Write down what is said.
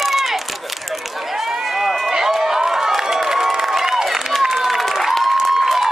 That makes sense.